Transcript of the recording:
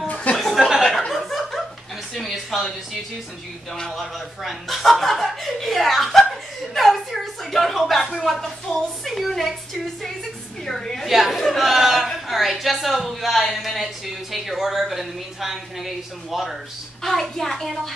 Place is hilarious. I'm assuming it's probably just you two since you don't have a lot of other friends. Yeah. No, seriously, don't hold back. We want the full see you next Tuesday's experience. Yeah. All right, Jessa will be by in a minute to take your order, but in the meantime, can I get you some waters? Yeah, and I'll